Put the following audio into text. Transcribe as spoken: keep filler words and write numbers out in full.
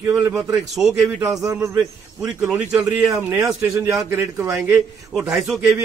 केवल मात्र एक सौ केवी ट्रांसफार्मर पे पूरी कॉलोनी चल रही है। हम नया स्टेशन यहाँ क्रिएट करवाएंगे और ढाई सौ केवी।